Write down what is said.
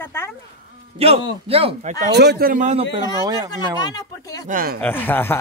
Yo. Soy tu hermano, pero me voy a... Porque ya.